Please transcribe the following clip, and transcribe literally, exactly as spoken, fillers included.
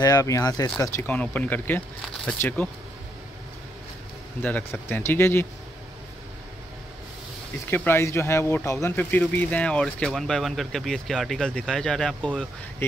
है आप यहाँ से इसका stick on open करके बच्चे को अंदर रख सकते हैं। ठीक है जी। इसके प्राइस जो है वो thousand fifty rupees हैं और इसके one by one करके भी इसके आर्टिकल दिखाए जा रहे हैं आपको।